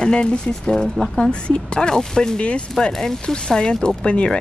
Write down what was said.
And then this is the belakang seat. I want to open this, but I'm too sayang to open it right.